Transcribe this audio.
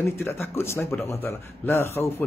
Ini tidak takut selain pada Allah Ta'ala. La khaufun.